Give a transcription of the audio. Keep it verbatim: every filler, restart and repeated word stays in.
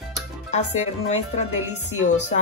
Hacer nuestra deliciosa.